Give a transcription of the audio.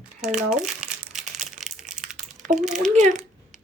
Hello? O nie!